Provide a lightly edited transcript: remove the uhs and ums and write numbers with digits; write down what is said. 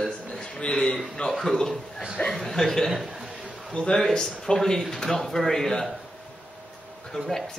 And it's really not cool. Okay. Although it's probably not very correct.